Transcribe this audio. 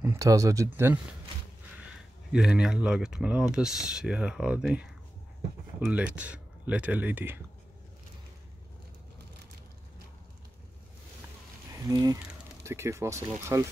ممتازة جدا. فيها هني علاقة ملابس، فيها هذه وال light، light LED. هني تكييف واصل الخلف.